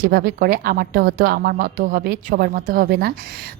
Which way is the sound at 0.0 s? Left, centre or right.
Right.